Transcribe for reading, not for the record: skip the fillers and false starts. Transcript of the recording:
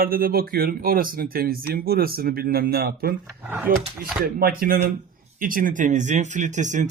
Da bakıyorum, orasını temizleyin, burasını bilmem ne yapın. Yok işte makinenin içini temizleyin, filtresini.